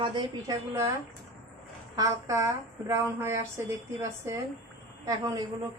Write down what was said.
আমাদের পিঠাগুলা হালকা ব্রাউন হয়ে আসছে, দেখতেই পাচ্ছেন। এখন এগুলোকে